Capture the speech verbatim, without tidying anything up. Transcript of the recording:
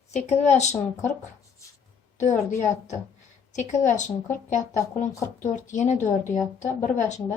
Sekiz bäşiň kyrk, dördü ýatdy. Sekiz bäşiň kyrk, ýatdaky bolan kyrk dört, ýene dördü ýatdy. Bir bäşiň.